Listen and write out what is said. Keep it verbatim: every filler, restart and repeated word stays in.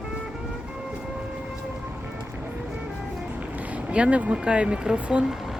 Я не вмикаю мікрофон.